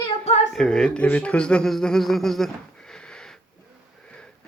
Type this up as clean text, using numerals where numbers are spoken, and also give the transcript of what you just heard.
Yaparsanız Evet, hızlı hızlı hızlı hızlı.